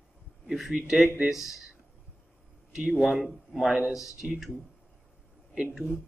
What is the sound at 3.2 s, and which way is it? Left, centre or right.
Speech, centre.